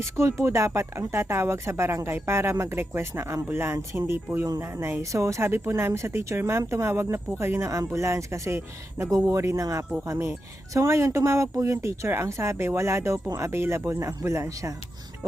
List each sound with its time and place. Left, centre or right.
0.0 s speech: right
5.1 s speech: right
5.5 s speech: right
10.8 s speech: right